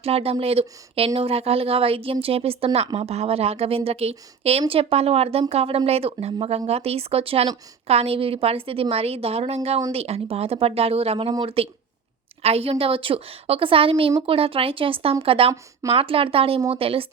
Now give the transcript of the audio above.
మాట్లాడడం లేదు. ఎన్నో రకాలుగా వైద్యం చేపిస్తున్నా మా బావ రాఘవేంద్రకి ఏం చెప్పాలో అర్థం కావడం లేదు. నమ్మకంగా తీసుకొచ్చాను, కానీ వీడి పరిస్థితి మరీ దారుణంగా ఉంది అని బాధపడ్డాడు రమణమూర్తి. అయ్యుండవచ్చు, ఒకసారి మేము కూడా ట్రై చేస్తాం కదా, మాట్లాడతాడేమో తెలుస్తుంది.